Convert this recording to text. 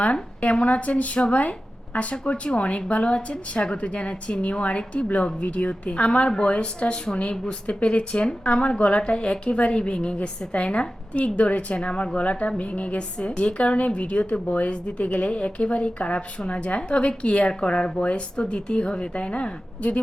কেমন আছেন সবাই? আশা করছি অনেক ভালো আছেন। স্বাগত জানাচ্ছি নিউ আরেকটি ব্লগ ভিডিওতে। আমার বয়সটা শুনে বুঝতে পেরেছেন আমার গলাটা একেবারেই ভেঙে গেছে, তাই না? ঠিক ধরেছেন, আমার গলাটা ভেঙে গেছে, যে কারণে ভিডিওতে ভয়েস দিতে গেলে একেবারেই খারাপ শোনা যায়। তবে কি আর করার, ভয়েস তো দিতেই হবে, তাই না? যদি